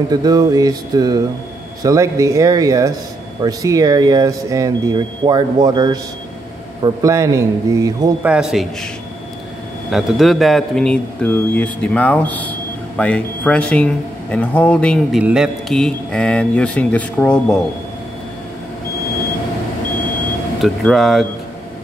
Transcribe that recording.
To do is to select the areas or sea areas and the required waters for planning the whole passage. Now to do that, we need to use the mouse by pressing and holding the left key and using the scroll ball to drag.